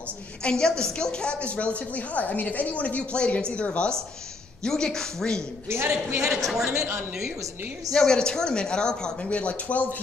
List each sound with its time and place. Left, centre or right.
0.4 s a woman's voice: centre
5.7 s a man's voice: right
6.3 s speech: centre
6.7 s a man's voice: right
7.9 s speech: centre